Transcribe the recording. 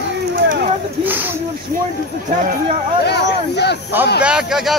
We are the people you have sworn to protect. We are unarmed. I'm back. I got.